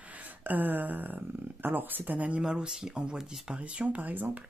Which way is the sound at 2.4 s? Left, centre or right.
Right.